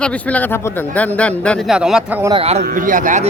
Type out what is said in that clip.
বিসমিল্লাহ থাপ্পড় দেন দেন দেন দেন। না, তোমার থাকা অনেক আরো বেশি আছে।